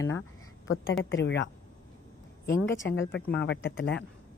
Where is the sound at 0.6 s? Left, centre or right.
Left.